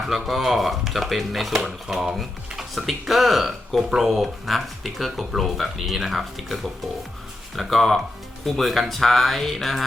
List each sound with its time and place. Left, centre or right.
0.1 s speech: centre